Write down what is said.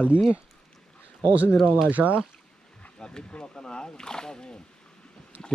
Ali. Ó o Zenirão lá já. Acabei de colocar na água, você tá vendo.